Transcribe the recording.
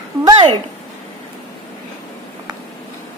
Bird.